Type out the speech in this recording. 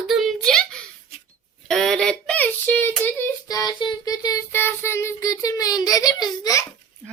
Yardımcı öğretmen şey dedi, isterseniz götürün, isterseniz götürmeyin dedi, biz de.